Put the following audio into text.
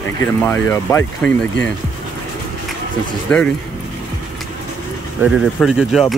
And getting my bike clean again since it's dirty. They did a pretty good job.